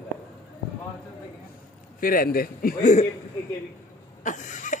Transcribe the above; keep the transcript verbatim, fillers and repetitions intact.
फिर रहने दे।